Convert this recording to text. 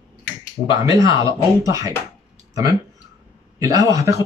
وبعملها على اوطى حاجة. تمام. القهوة هتاخد.